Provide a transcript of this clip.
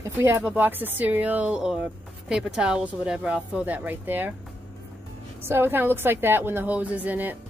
If we have a box of cereal or paper towels or whatever, I'll throw that right there. So it kind of looks like that when the hose is in it.